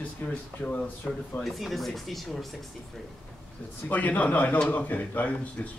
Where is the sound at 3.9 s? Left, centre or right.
Left.